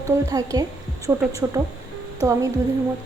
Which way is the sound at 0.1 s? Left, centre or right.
Centre.